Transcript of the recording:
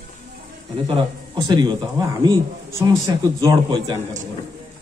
होइन, तर कसरी हो त? अब हामी समस्याको जड पहिचान गर्नु पर्यो।